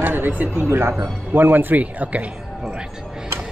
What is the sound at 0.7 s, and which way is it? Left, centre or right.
A man's voice, right.